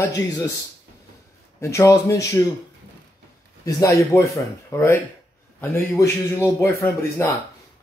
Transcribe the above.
Not Jesus. And Charles Minshew is not your boyfriend, all right? I know you wish he was your little boyfriend, but he's not.